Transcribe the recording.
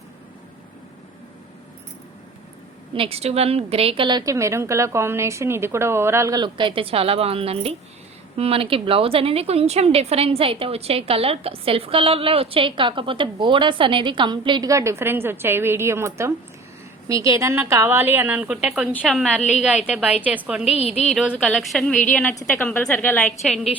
Next one grey కలర్కి maroon colour combination. ఇది కూడా ఓవరాల్గా లుక్ అయితే చాలా బాగుందండి. మనకి బ్లౌజ్ అనేది కొంచెం డిఫరెన్స్ అయితే వచ్చాయి. కలర్ సెల్ఫ్ కలర్లో వచ్చాయి, కాకపోతే బోర్డర్స్ అనేది కంప్లీట్గా డిఫరెన్స్ వచ్చాయి. వీడియో మొత్తం మీకు ఏదన్నా కావాలి అని అనుకుంటే కొంచెం ఎర్లీగా అయితే బై చేసుకోండి. ఇది ఈరోజు కలెక్షన్. వీడియో నచ్చితే కంపల్సరిగా లైక్ చేయండి.